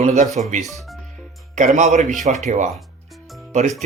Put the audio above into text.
2026. कर्मावर विश्वास ठेवा. परिस्थिती.